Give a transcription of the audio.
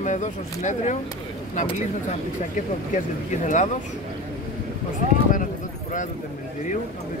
Εδώ στο συνέδριο να μιλήσουμε τις αναπτυξιακές προοπτικές της Δυτικής Ελλάδος, προσκεκλημένος εδώ του Προέδρου του Επιμελητηρίου, τον